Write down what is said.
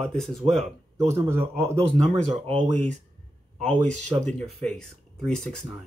This as well. Those numbers are always, always shoved in your face. 3, 6, 9.